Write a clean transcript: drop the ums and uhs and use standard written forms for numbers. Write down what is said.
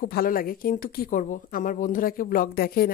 খুব ভালো লাগে, কিন্তু কি করব, আমার বন্ধুরা কেউ ব্লগ দেখেই না।